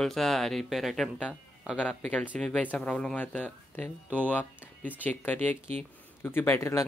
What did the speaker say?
सा repair item था। अगर आपके कैल्सी में भी ऐसा प्रॉब्लम आता है तो आप प्लीज़ चेक करिए कि क्योंकि बैटरी।